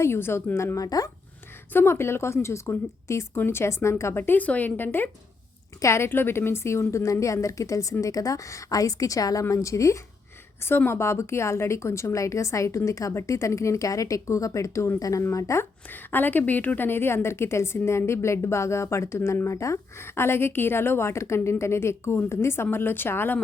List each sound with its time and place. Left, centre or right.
0.0 s a woman's voice: left
0.9 s speech: left
1.7 s a woman's voice: left
5.8 s a woman's voice: left
10.6 s a woman's voice: left
15.9 s a woman's voice: left